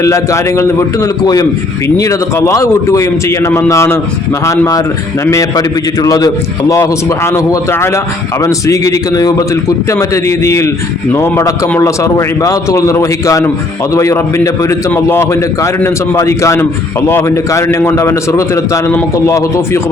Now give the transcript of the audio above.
എല്ലാ കാര്യങ്ങളിൽ നിന്ന് വിട്ടുനിൽക്കുകയും പിന്നീട് അത് ഖളാ വീട്ടുകയും ചെയ്യണമെന്നാണ് മഹാന്മാർ നമ്മെ പഠിപ്പിച്ചിട്ടുള്ളത്. അള്ളാഹു സുബ്ഹാനഹു വ തആല അവൻ സ്വീകരിക്കുന്ന രൂപത്തിൽ കുറ്റമറ്റ രീതിയിൽ നോമ്പടക്കമുള്ള സർവ്വ ഇബാദത്തുകൾ നിർവഹിക്കാനും അതുവഴി റബ്ബിന്റെ പൊരുത്തം, അള്ളാഹുവിന്റെ കാരുണ്യം സമ്പാദിക്കാനും അള്ളാഹുവിന്റെ കാരുണ്യം കൊണ്ട് അവന്റെ സ്വർഗ്ഗത്തിലെത്താനും നമുക്ക് അള്ളാഹു തൗഫീഖ്.